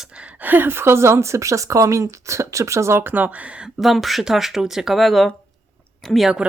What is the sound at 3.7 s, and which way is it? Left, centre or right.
Speech, centre.